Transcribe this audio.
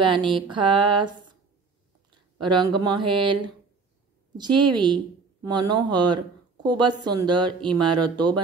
ખાસ, રંગમહેલ જેવી મનોહર, ખૂબ જ સુંદર ઇમારતો.